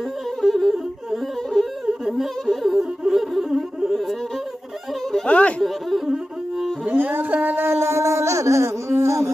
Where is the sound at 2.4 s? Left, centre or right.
Centre.